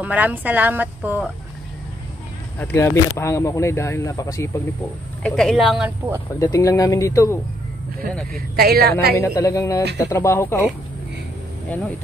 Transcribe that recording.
Maraming salamat po. At grabe, napahanga mo ako na dahil napakasipag niyo po. Ay, kailangan po. Pagdating lang namin dito, ayan, nakita namin na talagang nagtatrabaho ka, oh. Ayan, oh, ito.